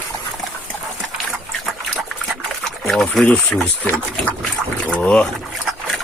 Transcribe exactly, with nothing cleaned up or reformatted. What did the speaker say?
Afiyet olsun fıstığım. Oh.